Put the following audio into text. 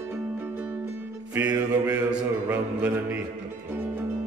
Feel the wheels a rumbling beneath the floor.